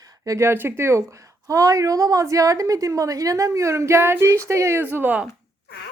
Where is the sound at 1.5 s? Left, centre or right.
Right.